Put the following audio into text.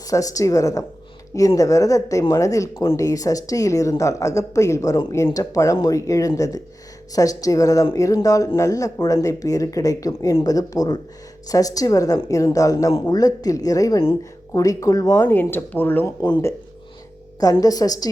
சஷ்டி விரதம். இந்த விரதத்தை மனதில் கொண்டே சஷ்டியில் இருந்தால் அகப்பையில் வரும் என்ற பழமொழி எழுந்தது. சஷ்டி விரதம் இருந்தால் நல்ல குழந்தை பேறு கிடைக்கும் என்பது பொருள். சஷ்டி விரதம் இருந்தால் நம் உள்ளத்தில் இறைவன் குடிக்கொள்வான் என்ற பொருளும் உண்டு. கந்த சஷ்டி.